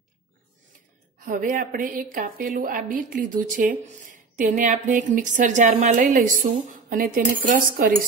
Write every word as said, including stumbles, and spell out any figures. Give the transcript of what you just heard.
હવે આપણે એક કાપેલું આ બીટ લીધું છે, તેને આપણે એક મિક્સર જારમાં લઈ લઈશું અને તેને ક્રશ કરીશું.